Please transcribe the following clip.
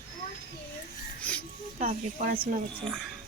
বাপরে, পড়াশোনা করছে।